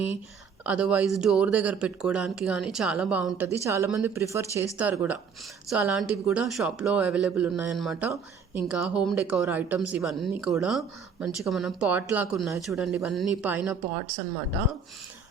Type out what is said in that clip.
Otherwise door దగ్గర పెట్టుకోవడానికి కానీ చాలా బాగుంటుంది. చాలామంది ప్రిఫర్ చేస్తారు కూడా. సో అలాంటివి కూడా షాప్లో అవైలబుల్ ఉన్నాయన్నమాట. ఇంకా home decor items ఇవన్నీ కూడా మంచిగా మనం పాట్ లాగా ఉన్నాయి చూడండి. ఇవన్నీ పైన పాట్స్ అనమాట.